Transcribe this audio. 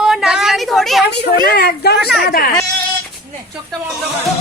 নাচ গান করবো। সোনা একদম সাদা। চোখটা বন্ধ কর।